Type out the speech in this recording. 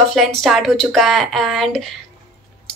Offline start हो चुका है एंड।